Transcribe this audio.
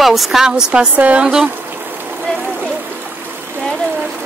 Os carros passando.